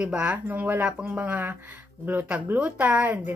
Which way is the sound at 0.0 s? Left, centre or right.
Right.